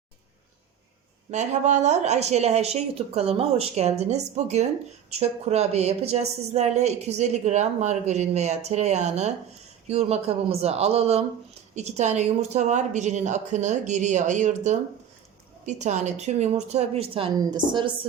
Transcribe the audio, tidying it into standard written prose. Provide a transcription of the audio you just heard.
Merhabalar, Ayşe ile Her Şey YouTube kanalıma hoş geldiniz. Bugün çöp kurabiye yapacağız sizlerle. 250 gram margarin veya tereyağını yoğurma kabımıza alalım. 2 tane yumurta var. Birinin akını geriye ayırdım. Bir tane tüm yumurta, bir tanenin de sarısı.